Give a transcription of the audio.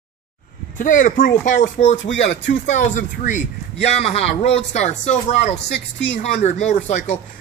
Today at Approval Power Sports, we got a 2003 Yamaha Roadstar Silverado 1600 motorcycle.